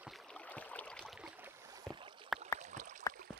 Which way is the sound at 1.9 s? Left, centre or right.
Centre.